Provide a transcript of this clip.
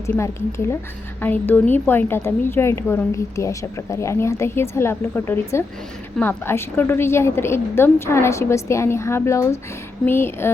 Marking केलं आणि दोन्ही पॉईंट आता मी जॉईंट करून घेते अशा प्रकारे. आणि आता हे झालं आपलं कटोरीचं माप. अशी कटोरी जी आहे तर एकदम छान अशी बसते. आणि हा ब्लाऊज मी